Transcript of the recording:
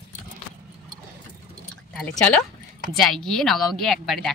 তাহলে চলো যাই গিয়ে নগাঁও গিয়ে একবারে।